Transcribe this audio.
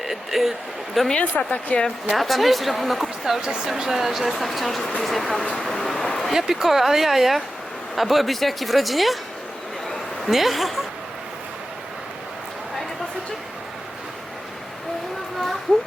Do mięsa takie. A tam myślę, że powinno kupić cały czas się, że jestem w ciąży z bliźniakami. Ja pikole, ale jaja. A były bliźniaki w rodzinie? Nie? Fajny paseczek?